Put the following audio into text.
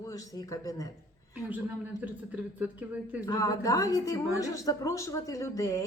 Свій кабінет. Як же нам на 33% вийти і зробити А далі ти 200 балів? можеш запрошувати людей.